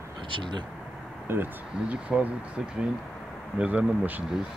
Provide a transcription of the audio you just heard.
Açıldı. Evet, Necip Fazıl Kısakürek'in mezarının başındayız.